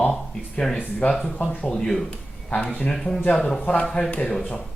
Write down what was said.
Experiences가 to control you. 당신을 통제하도록 허락할 때죠. 그렇죠?